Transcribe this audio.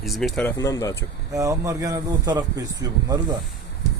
İzmir tarafından daha çok. Ya onlar genelde o taraf besliyor bunları da.